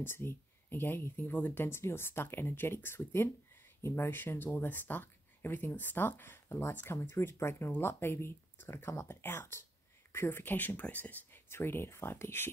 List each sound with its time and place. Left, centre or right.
0.0 s speech: left